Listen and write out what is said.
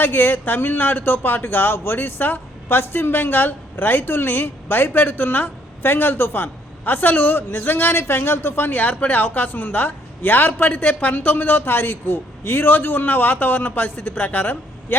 అలాగే తమిళనాడుతో పాటుగా ఒడిశా, పశ్చిమ బెంగాల్ రైతుల్ని భయపెడుతున్న ఫెంగల్ తుఫాన్. అసలు నిజంగానే ఫెంగల్ తుఫాన్ ఏర్పడే అవకాశం ఉందా? ఏర్పడితే 19వ తారీఖు ఈరోజు ఉన్న వాతావరణ పరిస్థితి ప్రకారం